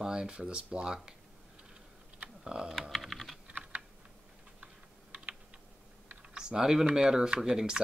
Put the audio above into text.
Fine for this block. It's not even a matter of forgetting